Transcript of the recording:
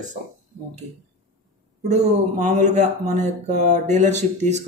చేస్తాం. ఓకే, ఇప్పుడు మామూలుగా మన యొక్క డీలర్షిప్.